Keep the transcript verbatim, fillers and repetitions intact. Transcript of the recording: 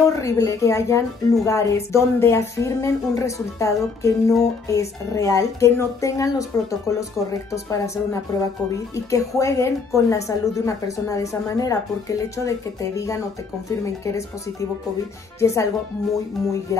Horrible que hayan lugares donde afirmen un resultado que no es real, que no tengan los protocolos correctos para hacer una prueba COVID y que jueguen con la salud de una persona de esa manera, porque el hecho de que te digan o te confirmen que eres positivo COVID ya es algo muy, muy grave.